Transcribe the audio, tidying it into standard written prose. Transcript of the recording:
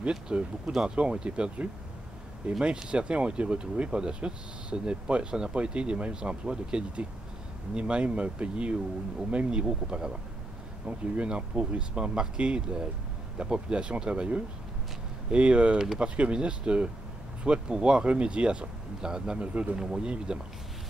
Beaucoup d'emplois ont été perdus et même si certains ont été retrouvés par la suite, ça n'a pas été les mêmes emplois de qualité, ni même payés au même niveau qu'auparavant. Donc il y a eu un appauvrissement marqué de la population travailleuse et le Parti communiste souhaite pouvoir remédier à ça, dans la mesure de nos moyens évidemment.